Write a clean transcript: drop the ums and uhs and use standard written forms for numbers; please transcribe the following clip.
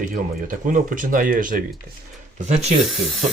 Йо-моє, так воно починає ржавіти. Зачистив.